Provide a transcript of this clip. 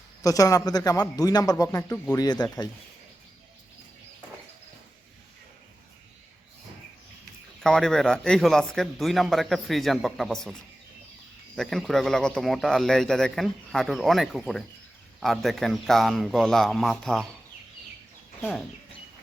তো চলেন আপনাদেরকে আমার 2 নাম্বার বকনা একটু ঘুরিয়ে দেখাই। খামারি ভাইরা, এই হলো আজকের 2 নাম্বার একটা ফ্রিজিয়ান বকনা বাছুর। দেখেন খুরাগুলা কত মোটা, আর লেজটা দেখেন হাঁটুর অনেক উপরে। আর দেখেন কান, গলা, মাথা, হ্যাঁ।